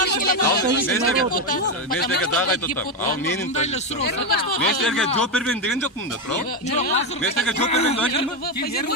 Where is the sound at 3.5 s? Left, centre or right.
Centre.